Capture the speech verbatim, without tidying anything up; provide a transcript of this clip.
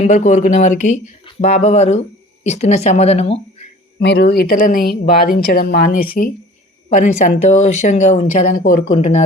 Number కోరుకున్న వారికి బాబావారు ఇస్తున్న సమాధానము, మీరు ఇతరులని బాధించడం మానేసి వారిని సంతోషంగా ఉంచాలని కోరుకుంటున్నారు.